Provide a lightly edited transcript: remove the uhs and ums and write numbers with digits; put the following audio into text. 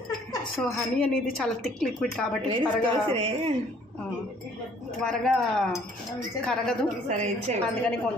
So honey అనేది చాలా thick liquid కాబట్టి త్వరగా కరగదు. సరే, ఇచ్చే. అందుకని.